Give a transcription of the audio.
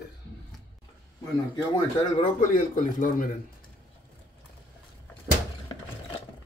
Bueno, aquí vamos a echar el brócoli y el coliflor, miren.